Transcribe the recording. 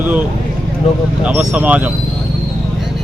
నవ సమాజం.